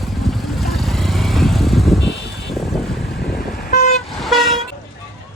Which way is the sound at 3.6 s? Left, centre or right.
Left.